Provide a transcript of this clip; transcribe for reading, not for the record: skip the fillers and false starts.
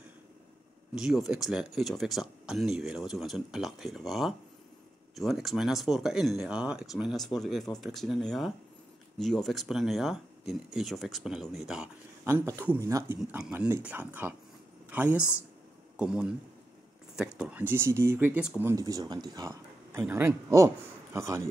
G of x leh h of x ah an nei ve lo a, chuvang chuan a lak theih lo va. Chuan x minus 4 ka en leh a, x minus 4 chu f of x in a nei a, g of x pawn a nei a, tin h of x pawn a lo nei ta. An pathumina in ang an neih thlan kha highest common factor, GCD, greatest common divisor kan tih kha a inang reng aw, kha kha a ni.